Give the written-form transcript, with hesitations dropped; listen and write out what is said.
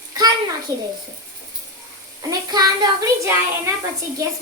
ખાંડ નાખી દઈશું અને ખાંડ ઓગળી જાય એના પછી ગેસ.